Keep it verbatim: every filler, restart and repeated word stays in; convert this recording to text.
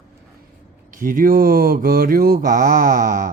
기류 거류가.